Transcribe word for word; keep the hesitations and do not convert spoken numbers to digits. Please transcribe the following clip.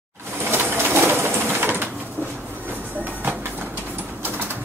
(no speech)